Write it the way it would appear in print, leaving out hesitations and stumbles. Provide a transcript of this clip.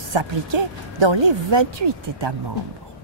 S'appliquer dans les 28 États membres.